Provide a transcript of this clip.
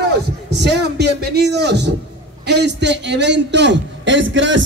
Sean bienvenidos. Este evento es gracias.